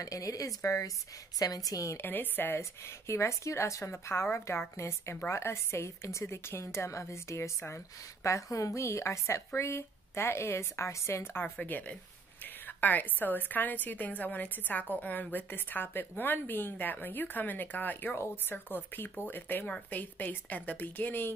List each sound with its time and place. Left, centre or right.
0.0 s speech: left
1.4 s a woman's voice: left
2.0 s a woman's voice: left
3.1 s a woman's voice: left
11.5 s a woman's voice: left
18.1 s a woman's voice: left